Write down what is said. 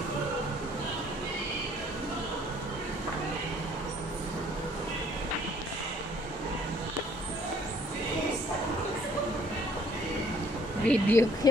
Video.